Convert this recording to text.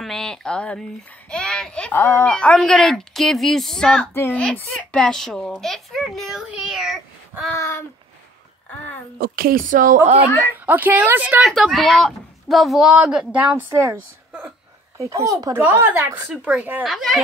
I'm gonna give you something special. If you're new here, Okay, so okay, let's start the vlog downstairs. Okay, Chris, oh God, that's super heavy.